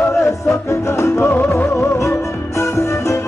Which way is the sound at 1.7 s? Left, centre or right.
Left.